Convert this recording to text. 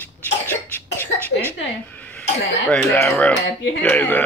Right there. Clap, Raise that rope. Clap your hands.